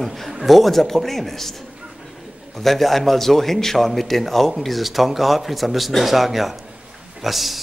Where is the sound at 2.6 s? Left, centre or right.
Centre.